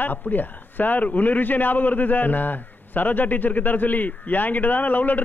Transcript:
அப்படியா? சார், இன்னொரு விஷயம் ஞாபகம் வருது சார். என்ன? சரோஜா டீச்சருக்கு தர சொல்லி என்கிட்ட தானே லவ் லெட்டர்.